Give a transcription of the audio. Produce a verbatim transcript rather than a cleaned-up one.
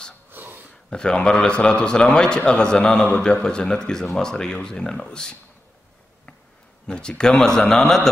نو پیغمبر علیه الصلاة والسلام وایي چې هغه زنانه به بیا په جنت کې زما سره یو ځای ننوځي. نو چې کومه زنانه د